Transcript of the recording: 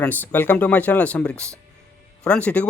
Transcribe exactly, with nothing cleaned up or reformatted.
Friends, welcome to my channel S M Bricks. Friends, ఇటుక.